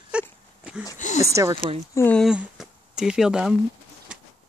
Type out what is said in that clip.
It's still recording. Do you feel dumb?